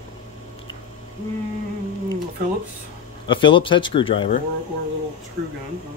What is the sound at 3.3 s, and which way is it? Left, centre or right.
Speech, centre.